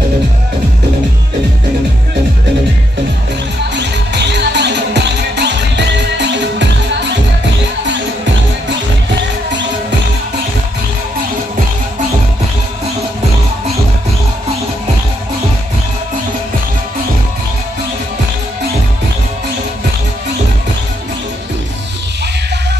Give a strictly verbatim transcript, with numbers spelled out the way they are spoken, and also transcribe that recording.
(no speech)